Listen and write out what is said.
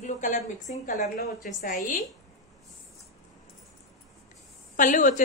Blue colour mixing colour లో వచ్చేసాయి. పళ్ళు.